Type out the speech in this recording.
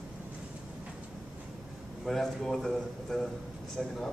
We might have to go with the second option.